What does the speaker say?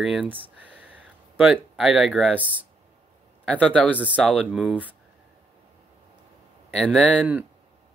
Arians. But I digress. I thought that was a solid move. And then